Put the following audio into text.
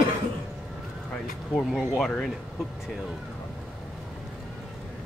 Probably just pour more water in it. Hooktail carp.